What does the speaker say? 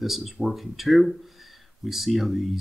This is working too. We see how the